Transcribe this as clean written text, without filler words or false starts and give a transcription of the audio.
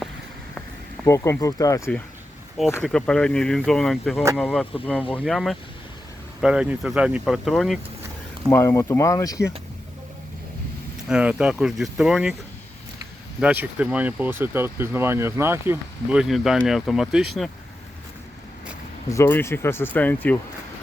По комплектації: оптика передня лінзована, інтегрована LED ходовими вогнями, передній та задній парктронік, маємо туманочки, також дістронік, датчик тримання полоси та розпізнавання знаків, ближнє, дальнє автоматичне, зовнішніх асистентів.